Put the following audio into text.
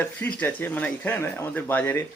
Feast আছে, মানে এখানে নয়, আমাদের বাজারে।